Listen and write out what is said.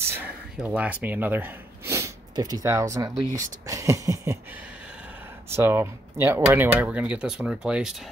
It'll last me another 50,000 at least. So yeah, well, anyway, we're gonna get this one replaced.